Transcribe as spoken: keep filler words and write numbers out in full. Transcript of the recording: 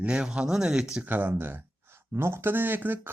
Levhanın elektrik alanı. Noktanın elektrik.